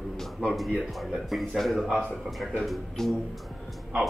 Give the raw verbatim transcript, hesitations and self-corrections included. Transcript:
Room, not really a toilet. We decided to ask the contractor to do out.